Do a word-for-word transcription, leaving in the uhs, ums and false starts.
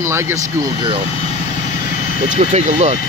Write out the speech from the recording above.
Like a schoolgirl. Let's go take a look.